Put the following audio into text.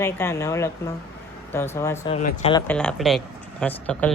નવલકમાં. તો સવાર સવારમાં ચાલો પહેલાં આપણે નાસ્તો કરી.